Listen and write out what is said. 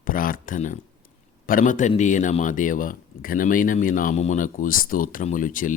ప్రార్థన. పరమతండ్రి అయిన మా దేవ, ఘనమైన మీ నామమునకు స్తోత్రములు.